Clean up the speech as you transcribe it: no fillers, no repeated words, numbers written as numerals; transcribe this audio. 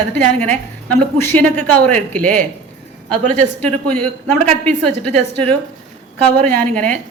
എന്നിട്ട് ഞാനിങ്ങനെ നമ്മൾ കുഷ്യനൊക്കെ കവർ എടുക്കില്ലേ, അതുപോലെ ജസ്റ്റ് ഒരു നമ്മുടെ കട്ട് പീസ് വെച്ചിട്ട് ജസ്റ്റ് ഒരു കവർ ഞാനിങ്ങനെ